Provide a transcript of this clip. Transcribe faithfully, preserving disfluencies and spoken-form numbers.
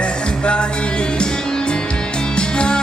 นไกล